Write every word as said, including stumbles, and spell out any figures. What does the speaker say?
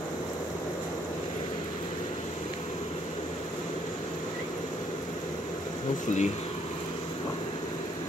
Hopefully.